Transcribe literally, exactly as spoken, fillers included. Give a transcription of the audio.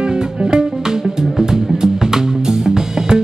(no speech)